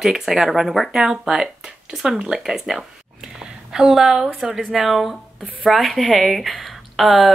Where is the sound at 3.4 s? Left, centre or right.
Centre.